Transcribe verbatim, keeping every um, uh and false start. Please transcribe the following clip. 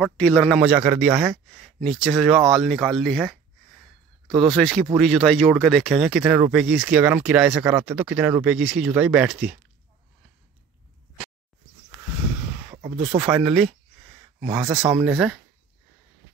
Tiller ने मजा कर दिया है, नीचे से जो आल निकाल ली है। तो दोस्तों इसकी पूरी जुताई जोड़ के देखेंगे कितने रुपए की इसकी, अगर हम किराए से कराते तो कितने रुपए की इसकी जुताई बैठती। अब दोस्तों फाइनली वहाँ से सामने से।